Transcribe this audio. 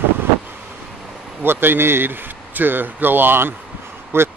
what they need to go on with.